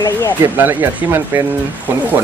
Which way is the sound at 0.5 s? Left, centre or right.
Right.